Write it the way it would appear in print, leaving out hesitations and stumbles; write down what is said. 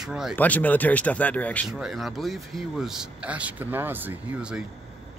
Right. Bunch of military stuff that direction. That's right. And I believe he was Ashkenazi. He was a